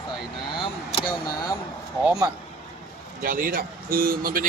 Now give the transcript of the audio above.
ใส่น้ำแก้วน้ำพร้อมอ่ะ ยาริสอ่ะคือมันเป็น